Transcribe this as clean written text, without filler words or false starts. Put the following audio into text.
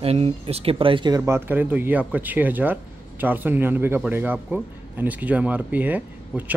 And इसके price की अगर बात करें तो ये आपका 6499 का पड़ेगा आपको। एंड इसकी जो MRP है वो।